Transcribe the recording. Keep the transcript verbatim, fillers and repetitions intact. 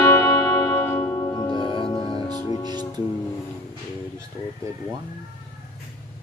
And then uh, switch to a distorted one.